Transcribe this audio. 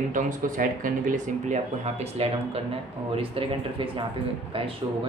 Ringtones को set करने के लिए सिंपली आपको यहाँ पे स्लाइड डाउन करना है और इस तरह का इंटरफेस यहाँ पे गाइस शो होगा।